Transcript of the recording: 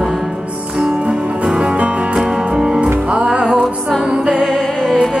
Once. I hope someday.